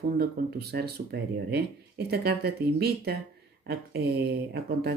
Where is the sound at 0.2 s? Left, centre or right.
Right.